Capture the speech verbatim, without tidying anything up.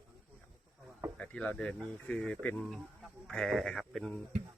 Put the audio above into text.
แต่ที่เราเดินนี่คือเป็นแพครับเป็น